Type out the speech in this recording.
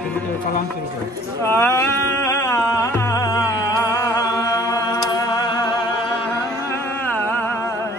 कलाम शुरू करो।